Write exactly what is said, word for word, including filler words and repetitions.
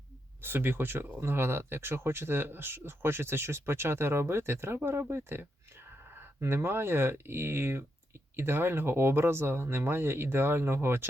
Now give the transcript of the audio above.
Собі хочу нагадати, якщо хочете, хочеться щось почати робити, треба робити. Немає і ідеального образу, немає ідеального.